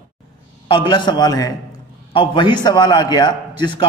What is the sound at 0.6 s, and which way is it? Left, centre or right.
Mantra, left.